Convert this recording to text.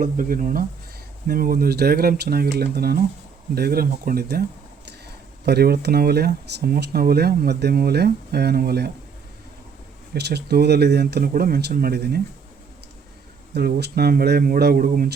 ಬಗ್ಗೆ ನೋಡೋಣ. ನಿಮಗೊಂದು ಡಯಾಗ್ರಾಮ್ ಚೆನ್ನಾಗಿರಲಿ ಅಂತ ನಾನು ಡಯಾಗ್ರಾಮ್ ಹಾಕ್ಕೊಂಡಿದ್ದೆ. ಪರಿವರ್ತನಾ ವಲಯ, ಸಮೋಷ್ಣ ವಲಯ, ಮಧ್ಯಮ ವಲಯ, ಅಯಾನ ವಲಯ ಎಷ್ಟೆಷ್ಟು ದೂರದಲ್ಲಿದೆ ಅಂತಲೂ ಕೂಡ ಮೆನ್ಷನ್ ಮಾಡಿದ್ದೀನಿ. ಅದರಲ್ಲಿ ಉಷ್ಣ, ಮಳೆ, ಮೋಡ, ಗುಡುಗು, ಮಿಂಚು.